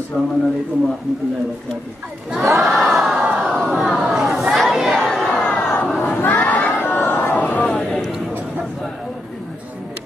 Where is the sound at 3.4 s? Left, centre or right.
Centre.